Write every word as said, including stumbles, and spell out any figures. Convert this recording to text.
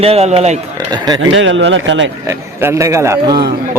രണ്ടേകാൽ വില, രണ്ടേകാൽ വില തല. രണ്ടേകാലാ. ആ.